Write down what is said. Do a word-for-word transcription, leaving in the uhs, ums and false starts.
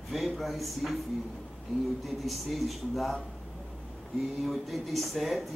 Venho para Recife em oitenta e seis estudar e em oitenta e sete.